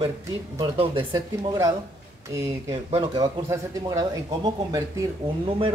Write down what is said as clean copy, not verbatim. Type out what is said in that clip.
Perdón, de séptimo grado, que va a cursar séptimo grado, en cómo convertir un número.